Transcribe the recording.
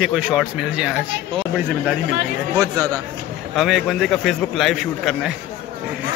कोई शॉर्ट्स मिल जाए आज। बहुत बड़ी जिम्मेदारी मिल रही है, बहुत ज़्यादा। हमें एक बंदे का Facebook live shoot करना है।